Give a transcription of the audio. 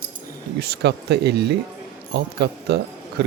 Üst katta 50, alt katta 40.